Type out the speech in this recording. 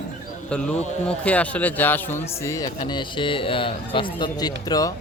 তো লোক মুখে আসলে যা শুনছি, এখানে এসে বাস্তব চিত্র।